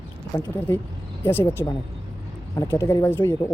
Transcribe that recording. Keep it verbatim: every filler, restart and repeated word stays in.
પંચોતેરથી એંસી વચ્ચે બને. અને કેટેગરી વાઇઝ જોઈએ તો.